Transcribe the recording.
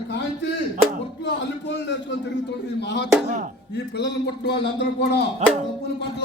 కాంచి బొట్లో అల్లిపోలు నేర్చుకొని తిరుగుతుంది ఈ మహాతల్లి. ఈ పిల్లల్ని పుట్టిన వాళ్ళందరూ కూడా డబ్బుల పట్ల.